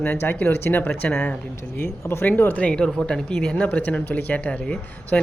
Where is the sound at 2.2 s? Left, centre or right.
Left.